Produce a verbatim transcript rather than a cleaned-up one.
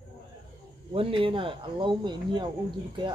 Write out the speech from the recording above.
Wannan yana Allahumma inni a'udhu bika ya.